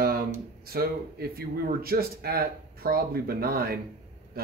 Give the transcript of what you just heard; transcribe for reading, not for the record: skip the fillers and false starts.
So if we were just at probably benign,